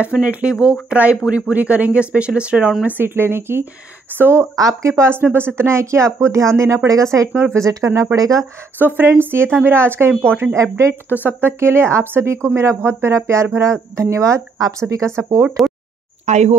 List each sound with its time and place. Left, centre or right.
0.0 s speech: centre
2.8 s speech: right
4.6 s speech: right
5.2 s speech: right
8.7 s speech: right
11.1 s speech: right
15.6 s a sound: right